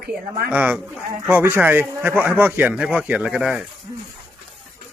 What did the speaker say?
เขียนแล้วมั้ง พ่อวิชัยให้พ่อเขียนให้พ่อเขียนอะไรก็ได้